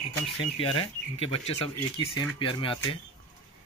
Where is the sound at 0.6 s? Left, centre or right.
Centre.